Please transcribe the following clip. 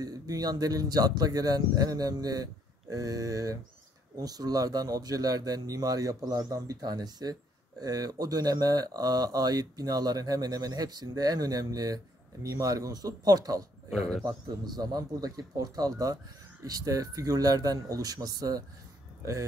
Bünyan denilince akla gelen en önemli unsurlardan, objelerden, mimari yapılardan bir tanesi. O döneme ait binaların hemen hemen hepsinde en önemli mimari unsur portal. Yani Evet. baktığımız zaman buradaki portal da işte figürlerden oluşması,